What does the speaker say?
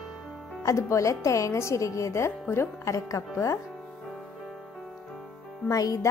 അതുപോലെ തേങ്ങ ചിരകിയത് ഒരു അരക്കപ്പ്, മൈദ.